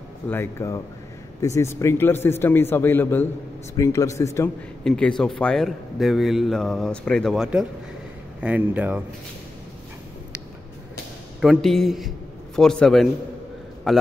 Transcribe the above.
Like this is sprinkler system is available. Sprinkler system, in case of fire they will spray the water, and 24/7.